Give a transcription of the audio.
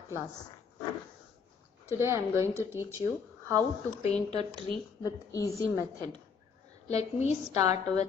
Class. Today I am going to teach you how to paint a tree with easy method. Let me start with.